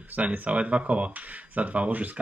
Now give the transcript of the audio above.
Za niecałe dwa koła, za dwa łożyska.